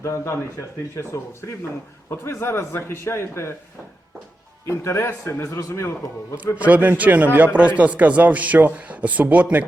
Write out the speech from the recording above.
На даний час тимчасово в Срібному. От ви зараз захищаєте інтереси незрозуміло кого. От ви практично Жодним чином, я стали просто сказав, що суботник.